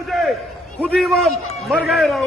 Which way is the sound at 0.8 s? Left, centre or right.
Centre.